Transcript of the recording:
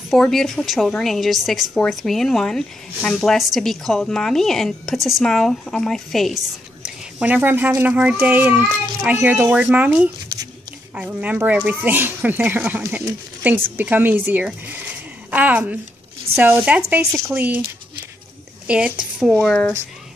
Four beautiful children, ages 6, 4, 3, and 1. I'm blessed to be called mommy and puts a smile on my face. Whenever I'm having a hard day and I hear the word mommy, I remember everything from there on and things become easier. So that's basically it for